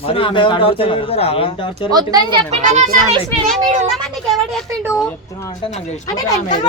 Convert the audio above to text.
వద్దని చెప్పినా కదా నరేష్ నేను. మేము ఈడ ఉన్నామని నీకు ఎవడు చెప్పిండు? చెప్తున్నా అంటే నాకు తెలిసిపోతే ఆమె. అంటే వెనకాల.